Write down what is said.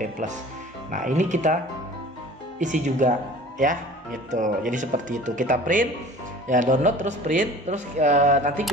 Plus. Nah, ini kita isi juga ya gitu. Jadi seperti itu. Kita print ya, download terus print, terus nanti.